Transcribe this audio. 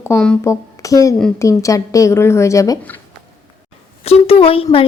কমপক্ষে 3-4টে এগরোল হয়ে যাবে। কিন্তু ওই বাড়ি।